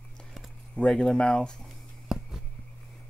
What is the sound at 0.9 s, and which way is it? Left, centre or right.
Speech, centre.